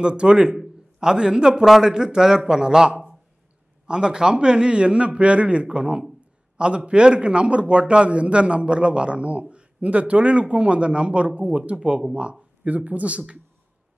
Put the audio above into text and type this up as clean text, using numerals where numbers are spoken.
அந்த தொழில் அது எந்த ப்ராடக்ட்டு தயார் பண்ணலாம், அந்த கம்பெனி என்ன பேரில் இருக்கணும், அந்த பேருக்கு நம்பர் போட்டால் அது எந்த நம்பரில் வரணும், இந்த தொழிலுக்கும் அந்த நம்பருக்கும் ஒத்து போகுமா, இது புதுசுக்கு.